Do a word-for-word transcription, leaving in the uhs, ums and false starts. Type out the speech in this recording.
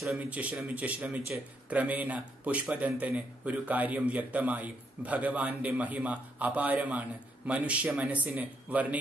ശ്രമിച്ച് ശ്രമിച്ച് ശ്രമിച്ച് ക്രമേണ പുഷ്പദന്തന് ഒരു കാര്യം വ്യക്തമായി. ഭഗവാന്റെ മഹിമ അപാരമാണ്. മനുഷ്യ മനസ്സിന് വർണ്ണി.